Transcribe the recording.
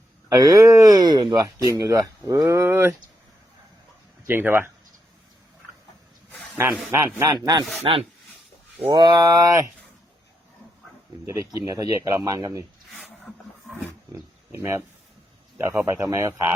เออ ตัวเก่งอยู่ตัว เอ้ย เก่งใช่ปะ นั่น นั่น นั่น นั่น นั่น โอ้ย มันจะได้กินนะ ถ้าแยกกะละมังครับนี่ เห็นไหมครับ จะเอาเข้าไปทำไมก็ขา